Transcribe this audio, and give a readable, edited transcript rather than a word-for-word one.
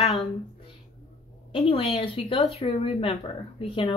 Anyway, as we go through, remember, we can